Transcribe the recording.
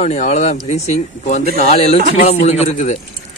அவ்வளவுதான் ஃபினிஷிங். இப்போ வந்து 4 எலுமிச்சை பழம் முடிஞ்சிருக்குது.